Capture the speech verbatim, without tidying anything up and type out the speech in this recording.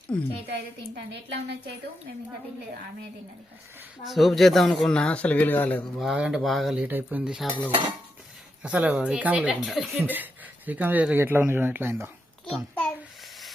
చైతు అయితే తింటాను. ఎట్లా ఉన్నది చైతు? మేము ఇంకా తినలేదు, ఆమె తిన్నది ఫస్ట్. సూప్ చేద్దాం అనుకున్నా, అసలు వీలు కాలేదు. బాగా అంటే బాగా లేట్ అయిపోయింది షాప్లో కూడా. అసలు రికామ్ లేకుండా రికామ్ చేయక ఎట్లా ఉంది చూడండి, ఎట్లా అయిందో.